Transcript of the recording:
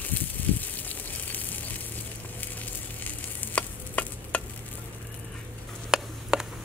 (no speech)